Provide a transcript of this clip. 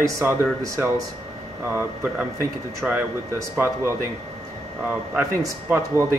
I solder the cells, but I'm thinking to try it with the spot welding. I think spot welding.